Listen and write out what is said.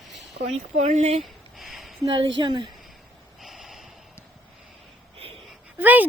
Konik polny znaleziony. Weź.